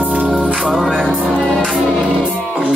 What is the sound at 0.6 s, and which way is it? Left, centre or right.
Music, centre.